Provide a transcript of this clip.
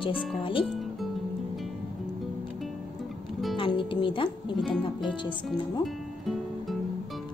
చేసుకోవాలి. అన్నిటి మీద ఈ విధంగా అప్లై చేసుకున్నాము.